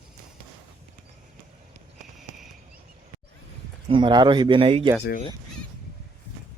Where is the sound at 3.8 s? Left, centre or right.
Centre.